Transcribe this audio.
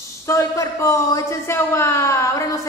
Todo el cuerpo, échense agua, ahora no se